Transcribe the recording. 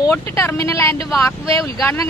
Port terminal and walkway ഉദ്ഘാടനം.